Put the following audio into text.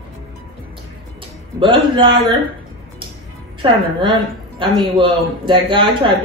Bus driver trying to run. I mean, well, that guy tried.